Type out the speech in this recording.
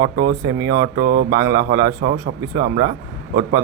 Auto, semi auto, Bangla হলার সহ সব কিছু আমরা উৎপাদন।